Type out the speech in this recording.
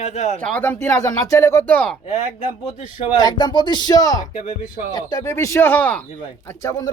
চাওয়া দাম 3000, না চাইলে কত? একদম 2500 ভাই। একদম 2500। একটা বেবি সহ। একটা বেবি সহ। জি ভাই। আচ্ছা বন্ধুরা।